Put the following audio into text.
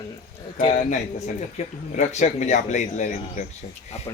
का नाही, तसं नाही. रक्षक म्हणजे आपल्या इथला रक्षक. आपण.